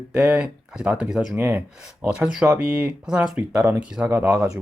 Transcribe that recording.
때 같이 나왔던 기사 중에 찰스 슈왑이 파산할 수도 있다라는 기사가 나와가지고.